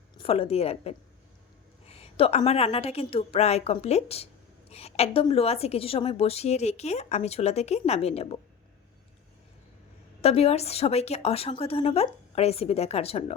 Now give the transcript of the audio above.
Follow দিয়ে রাখবেন। তো আমার রান্নাটা কিন্তু প্রায় কমপ্লিট। একদম লো আছে, কিছু সময় বসিয়ে রেখে আমি চুলা থেকে নামিয়ে নেব। তো ভিউয়ার্স, সবাইকে অসংখ্য ধন্যবাদ রেসিপি দেখার জন্য।